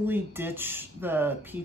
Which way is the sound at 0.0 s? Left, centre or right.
Centre.